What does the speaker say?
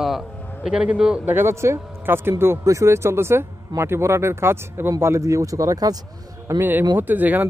এখানে কিন্তু দেখা যাচ্ছে কাজ কিন্তু প্রচুর চলতেছে, মাটি ভরাটের কাজ এবং বালি দিয়ে উঁচু করার কাজ। আমি এই মুহূর্তে যেখানে